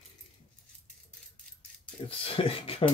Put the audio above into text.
It's kind